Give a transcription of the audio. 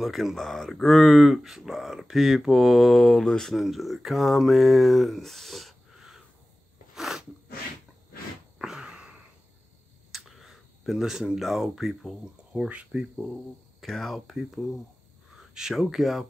Looking a lot of groups, a lot of people, listening to the comments. Been listening to dog people, horse people, cow people, show cow.